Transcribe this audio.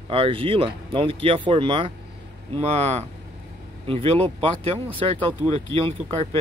A argila, onde que ia formar uma... envelopar até uma certa altura aqui, onde que o carpete.